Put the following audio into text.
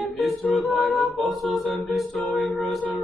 Peace to thine apostles and bestowing resurrection.